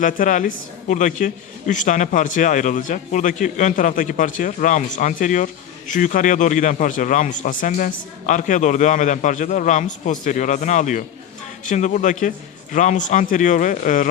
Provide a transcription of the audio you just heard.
Lateralis buradaki 3 tane parçaya ayrılacak. Buradaki ön taraftaki parçaya ramus anterior, şu yukarıya doğru giden parça ramus ascendens, arkaya doğru devam eden parça da ramus posterior adını alıyor. Şimdi buradaki ramus anterior ve